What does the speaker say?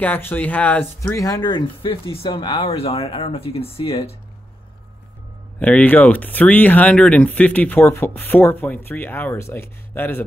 Actually has 350 some hours on it. I don't know if you can see it. There you go, 354.3 hours. Like, that is a